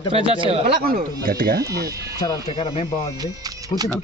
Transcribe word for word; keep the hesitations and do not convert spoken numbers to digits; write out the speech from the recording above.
ప్రజాసేవ. గట్టిగా. ప్రకారం ఏం బాగుంది.